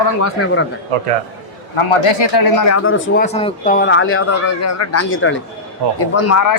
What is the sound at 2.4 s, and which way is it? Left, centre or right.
Speech, left.